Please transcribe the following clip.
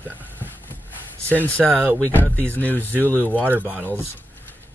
Since we got these new Zulu water bottles,